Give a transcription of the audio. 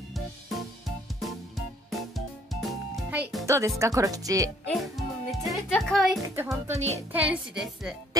はい。どうですか、コロ吉。もうめちゃめちゃ可愛くて本当に天使です。